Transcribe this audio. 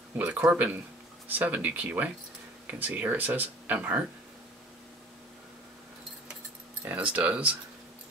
With a Corbin 70 keyway, you can see here it says Emhart, as does